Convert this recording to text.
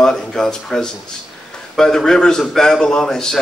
In God's presence. By the rivers of Babylon I sat.